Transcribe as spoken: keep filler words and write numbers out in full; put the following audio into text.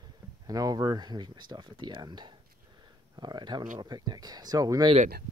And over. There's my stuff at the end. All right, having a little picnic. So we made it.